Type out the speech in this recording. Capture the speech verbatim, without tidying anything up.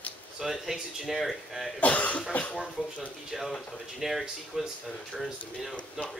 So it takes a generic, uh, it runs a transform function on each element of a generic sequence and returns the minimum not.